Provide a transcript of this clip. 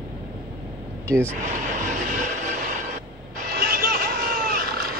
Que es.